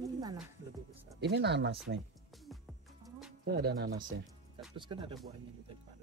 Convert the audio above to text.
Gimana? Lebih besar. Ini nanas nih. Itu ada nanasnya. Terus kan ada buahnya juga.